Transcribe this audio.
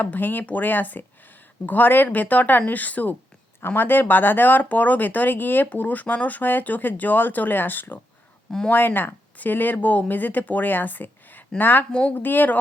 ভেঙে পড়ে আছে। ঘরের ভেতরটা নিশ্চুপ। আমাদের বাধা দেওয়ার পরও ভেতরে গিয়ে পুরুষ মানুষ হয়ে চোখে জল চলে আসলো। ময়না, ছেলের বউ, মেঝেতে পড়ে আছে, নাক মুখ দিয়ে।